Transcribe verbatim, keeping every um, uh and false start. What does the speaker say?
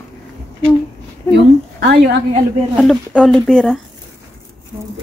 Yung, Yung, ah, yung aking aloe vera. Alo- aloe vera.